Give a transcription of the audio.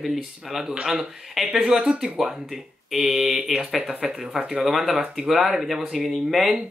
Bellissima, l'adoro. È piaciuta a tutti quanti. E aspetta, aspetta, devo farti una domanda particolare, vediamo se mi viene in mente.